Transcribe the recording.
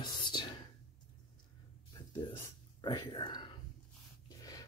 Just put this right here.